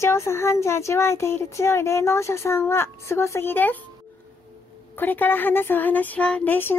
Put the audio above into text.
上左半じ味わえている強い霊能者さんはすごすぎです。これから話すお話は霊視。